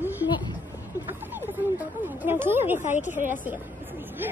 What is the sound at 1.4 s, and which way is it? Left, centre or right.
Speech, centre.